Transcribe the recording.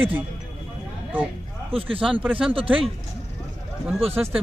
थी, तो कुछ किसान परेशान तो थे ही, उनको सस्ते।